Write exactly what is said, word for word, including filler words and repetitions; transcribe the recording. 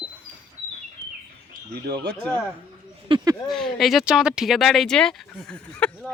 Video করছে। এই যে হচ্ছে আমাদের ঠিকাদার, এই যে।